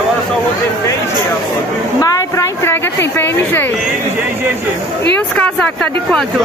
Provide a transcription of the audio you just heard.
Agora só vou ter P e G agora. Mas pra entrega tem PMG. PMG e GG. E os casacos tá de quanto?